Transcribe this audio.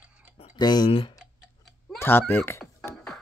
thing, topic.